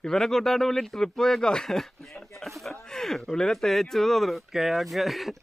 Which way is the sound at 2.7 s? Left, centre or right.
Centre.